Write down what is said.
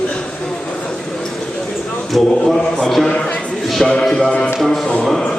Robotlar hakem işareti verdikten sonra.